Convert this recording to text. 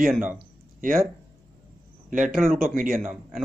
Median nerve. Here lateral root of median nerve. And